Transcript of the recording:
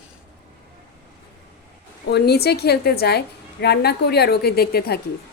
ও নিচে খেলতে যায়, রান্না করি আর ওকে দেখতে থাকি।